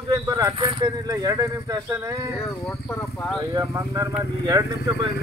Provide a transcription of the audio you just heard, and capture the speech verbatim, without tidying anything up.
ಬರ, ಅರ್ಜೆಂಟ್ ಏನಿಲ್ಲ, ಎರಡೇ ನಿಮಿಷ ಅಷ್ಟೇನೆ. ಹೊರ್ಟ್ಬರಪ್ಪ. ಅಯ್ಯ ಮಂಗನ, ನೀ ಎರಡು ನಿಮಿಷ.